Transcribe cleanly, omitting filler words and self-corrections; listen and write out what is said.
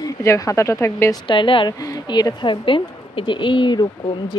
যে হাতাটা থাকবে স্টাইলে, আর ইয়েটা থাকবে এই যে এইরকম।